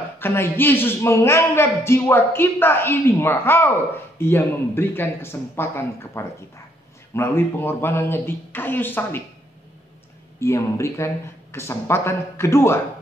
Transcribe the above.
Karena Yesus menganggap jiwa kita ini mahal, Ia memberikan kesempatan kepada kita. Melalui pengorbanannya di kayu salib, Ia memberikan kesempatan kedua.